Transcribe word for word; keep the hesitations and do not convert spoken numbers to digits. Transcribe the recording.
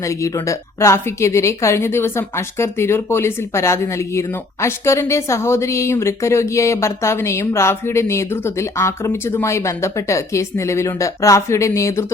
നൽകിയിട്ടുണ്ട്. റാഫിക്കെതിരെ കഴിഞ്ഞ ദിവസം അഷ്കർ തിരൂർ പോലീസിൽ പരാതി നൽകിയിരുന്നു. അഷ്കറിന്റെ സഹോദരിയെയും വൃക്കരോഗിയായ ഭർത്താവിനെയും റാഫിയുടെ നേതൃത്വത്തിൽ ആക്രമിച്ചതുമായി ബന്ധപ്പെട്ട് കേസ് നിലവിലുണ്ട്. റാഫിയുടെ നേതൃത്വ.